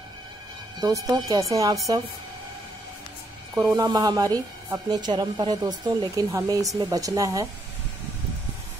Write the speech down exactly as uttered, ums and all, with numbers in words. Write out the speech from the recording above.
दोस्तों, कैसे हैं आप सब? कोरोना महामारी अपने चरम पर है दोस्तों, लेकिन हमें इसमें बचना है।